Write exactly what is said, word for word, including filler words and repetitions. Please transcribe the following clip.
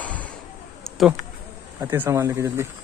तो आते हैं सामान लेके जल्दी।